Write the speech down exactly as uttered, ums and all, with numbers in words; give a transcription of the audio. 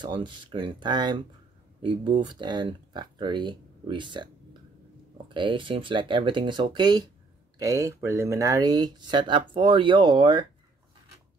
On screen time, reboot, and factory reset. Okay, seems like everything is okay. Okay, preliminary setup for your